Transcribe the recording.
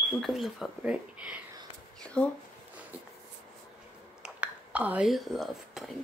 Who gives a fuck, right? So, I love playing.